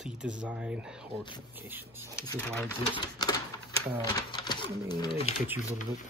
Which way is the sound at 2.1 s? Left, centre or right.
Centre.